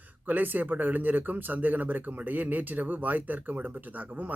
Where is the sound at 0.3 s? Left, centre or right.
Right.